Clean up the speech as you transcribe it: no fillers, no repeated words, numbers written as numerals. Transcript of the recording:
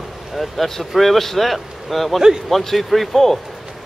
That's the three of us there. One, 2, 3, 4.